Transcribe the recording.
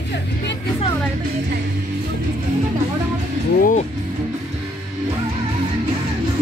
पेट कैसा हो रहा है तो ये खाएगा। ओ।